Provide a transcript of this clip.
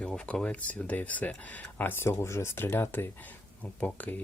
Його в колекцію, де і все. А з цього вже стріляти, ну, поки.